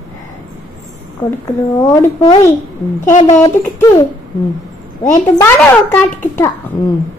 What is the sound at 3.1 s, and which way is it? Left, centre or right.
Speech, left.